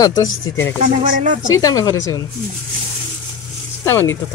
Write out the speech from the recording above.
Entonces sí tiene que ser ese. Está mejor El otro. Sí, está mejor ese uno. Está bonito.